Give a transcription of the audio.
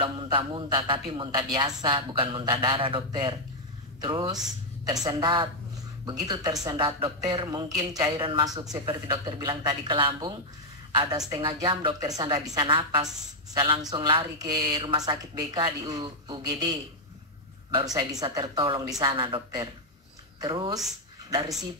Muntah-muntah, tapi muntah biasa, bukan muntah darah, dokter. Terus tersendat. Begitu tersendat, dokter, mungkin cairan masuk seperti dokter bilang tadi ke lambung. Ada setengah jam dokter saya tidak bisa napas. Saya langsung lari ke rumah sakit BK di UGD. Baru saya bisa tertolong di sana, dokter. Terus dari situ.